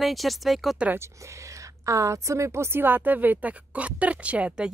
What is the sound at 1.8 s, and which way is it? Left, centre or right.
A woman's voice, right.